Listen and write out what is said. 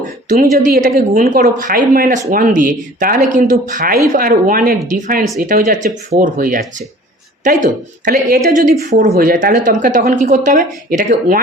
তুমি যদি এটাকে গুণ করো 5 মাইনাস 1 দিয়ে, তাহলে কিন্তু 5 আর 1-এর ডিফারেন্স এটা হয়ে যাচ্ছে 4 হয়ে যাচ্ছে, তাই তো? তাহলে এটা যদি 4 হয়ে যায়, তাহলে তোমাকে তখন কি করতে হবে? এটাকে 1।